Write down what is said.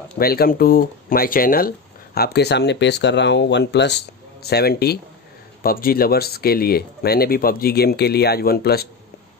Welcome to my channel. आपके सामने पेश कर रहा हूँ OnePlus 7T PUBG lovers के लिए। मैंने भी PUBG game के लिए आज OnePlus।